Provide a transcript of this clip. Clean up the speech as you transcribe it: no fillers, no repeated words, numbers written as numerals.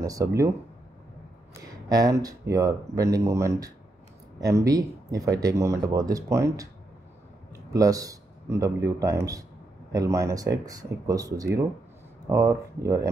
W, and your bending moment MB, if I take moment about this point, plus W times L minus X equals to 0, or your.